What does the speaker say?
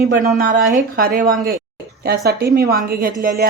बनवणार आहे खारे वांगे. त्यासाठी मी वांगे घेतलेले.